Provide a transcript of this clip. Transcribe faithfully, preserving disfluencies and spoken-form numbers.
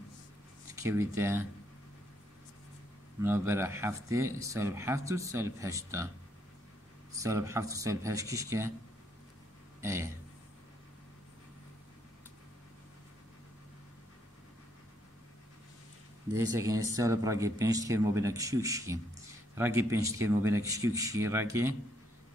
تكويته نابرا هفته سالب هفت و سالب هشتا. سالب هفت و سالب هشت کشکه ایه. ده سکن سالب راگی پنج تکوی ما بین کشکی و کشکی. راگی پنج تکوی ما بین کشکی و کشکی. راگی.